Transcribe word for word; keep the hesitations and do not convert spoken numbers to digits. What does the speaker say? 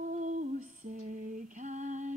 Oh, say can.